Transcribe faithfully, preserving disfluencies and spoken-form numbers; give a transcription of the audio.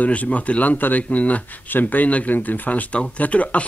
Sem átti landareignina sem beinagrindin fannst á. Þetta eru allt.